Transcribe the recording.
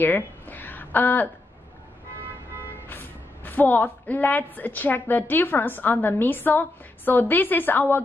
Here. Fourth, let's check the difference on the midsole. So this is our